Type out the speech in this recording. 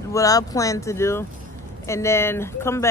What I plan to do, and then come back.